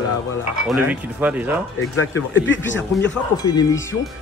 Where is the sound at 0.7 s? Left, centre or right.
Centre.